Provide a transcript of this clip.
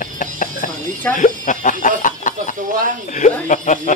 Mandi can. Tos tuang.